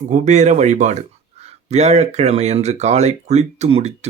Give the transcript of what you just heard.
குபேர வழிபாடு. வியாழக்கிழமை அன்று காலை குளித்து முடித்து.